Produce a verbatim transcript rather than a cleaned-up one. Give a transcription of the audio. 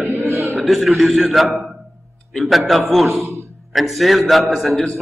So this reduces the impact of force and saves the passengers.